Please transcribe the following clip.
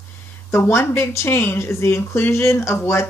The one big change is the inclusion of what